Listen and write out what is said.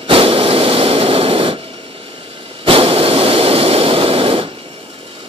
(no speech)